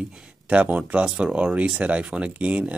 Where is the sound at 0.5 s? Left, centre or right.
Centre.